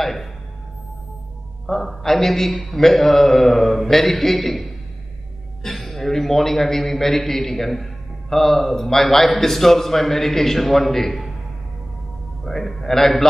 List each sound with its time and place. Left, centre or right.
0.0 s a man's voice: centre
1.7 s a man's voice: centre
12.4 s a man's voice: centre